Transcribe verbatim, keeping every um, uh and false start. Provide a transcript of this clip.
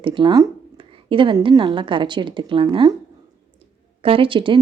எடுத்துக்கலாம். இதை வந்து நல்லா கரைச்சி எடுத்துக்கலாங்க. கரைச்சிட்டு.